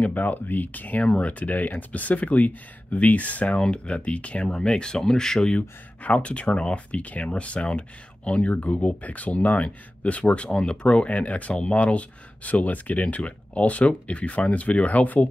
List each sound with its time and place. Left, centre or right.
0.0 s speech: left
3.5 s speech: centre
5.6 s speech: left